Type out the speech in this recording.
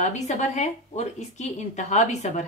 भी सब्र है और इसकी इंतहा भी सब्र।